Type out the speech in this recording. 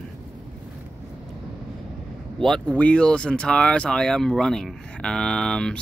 What wheels and tires I am running.